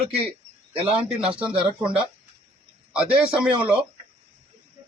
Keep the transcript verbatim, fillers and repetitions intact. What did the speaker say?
ఎలాంటి నష్టం జరగకుండా అదే సమయంలో.